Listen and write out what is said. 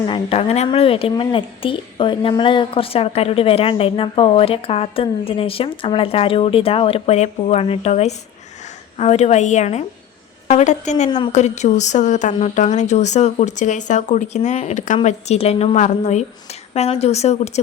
കേട്ടോ. അങ്ങനെ നമ്മൾ വെടിമണ്ണെത്തി. നമ്മൾ കുറച്ച് ആൾക്കാരോട് വരാനുണ്ടായിരുന്നു. അപ്പോൾ ഓരെ കാത്ത് നിന്നതിന് ശേഷം നമ്മളെല്ലാവരും കൂടി ഇതാ ഓരോ പുരേ പോവാണ് കേട്ടോ ഗൈസ്. ആ ഒരു വഴിയാണ്. അവിടെ എത്തി തന്നെ നമുക്കൊരു ജ്യൂസൊക്കെ തന്നു കേട്ടോ. അങ്ങനെ ജ്യൂസൊക്കെ കുടിച്ച് ഗൈസ്. ആ കുടിക്കുന്ന എടുക്കാൻ പറ്റിയില്ല, എന്നും മറന്നുപോയി. അപ്പോൾ ഞങ്ങൾ ജ്യൂസൊക്കെ കുടിച്ച്.